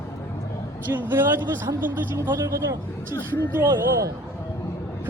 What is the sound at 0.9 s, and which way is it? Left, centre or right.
A man's voice, right.